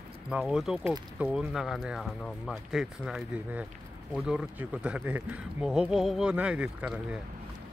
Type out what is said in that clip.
まあ男と女がね、まあ手つないでね、踊るっていうことはね、もうほぼほぼないですからね。